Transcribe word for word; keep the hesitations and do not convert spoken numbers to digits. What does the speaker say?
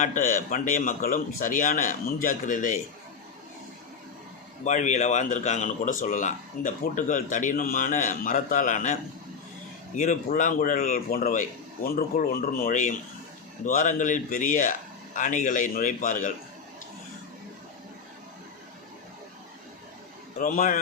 நாட்டு பண்டைய மக்களும் சரியான முன்ஜாக்கிரதை வாழ்வியலை வாழ்ந்திருக்காங்கன்னு கூட சொல்லலாம். இந்த பூட்டுகள் தடிமனான மரத்தாலான இரு புல்லாங்குழல்கள் போன்றவை. ஒன்றுக்குள் ஒன்று நுழையும் துவாரங்களில் பெரிய ஆணிகளை நுழைப்பார்கள். ரொமா.